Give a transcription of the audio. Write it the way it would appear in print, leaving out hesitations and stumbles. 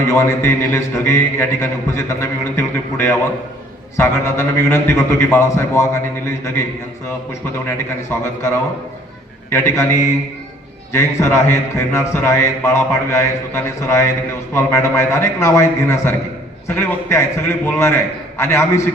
युवा नेते निलेश ढगे या ठिकाणी उपस्थित, त्यांना मी विनंती करतो पुढे यावं. सागरदादांना मी विनंती करतो की बाळासाहेब वाघ आणि निलेश ढगे यांचं पुष्प देऊन या ठिकाणी स्वागत करावं. या ठिकाणी जैन सर आहेत, खैरनार सर आहेत, बाळा पाडवे आहेत, सुताने सर आहेत, इकडे ओसवाल मॅडम आहेत, अनेक नाव आहेत घेण्यासारखी. सगळे वक्ते आहेत, सगळे बोलणारे आहेत आणि आम्ही.